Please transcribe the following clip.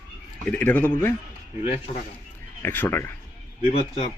এটা কত পড়বে? এগুলো 100 টাকা। 100 টাকা। দুই বাচ্চা।